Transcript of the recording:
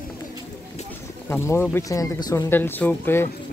நம்ம ஊர் பீச் நேரத்துக்கு சுண்டல், சூப்பு.